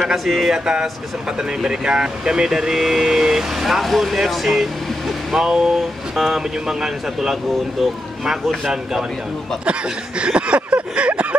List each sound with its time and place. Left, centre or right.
0.0 s speech: centre
0.5 s speech: centre
5.3 s speech: centre
9.7 s a sound: right